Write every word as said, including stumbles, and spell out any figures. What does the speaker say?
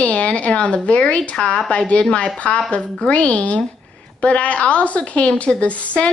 In, and on the very top I did my pop of green, but I also came to the center.